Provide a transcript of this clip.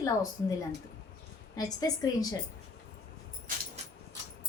ఇలా వస్తుంది లెంత్. నచ్చితే స్క్రీన్ షాట్.